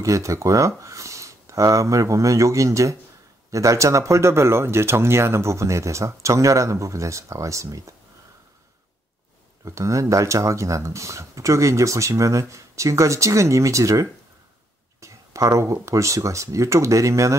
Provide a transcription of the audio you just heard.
이게 됐고요. 다음을 보면 여기 이제 날짜나 폴더별로 이제 정리하는 부분에 대해서, 정렬하는 부분에서 나와 있습니다. 이것도는 날짜 확인하는 그런. 이쪽에 이제 보시면은 지금까지 찍은 이미지를 바로 볼 수가 있습니다. 이쪽 내리면은.